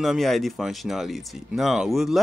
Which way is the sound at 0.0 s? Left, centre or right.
Centre.